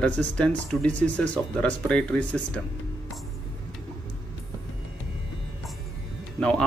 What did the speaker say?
Resistance to diseases of the respiratory system. Now.